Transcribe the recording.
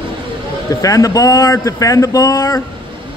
Defend the bar, defend the bar.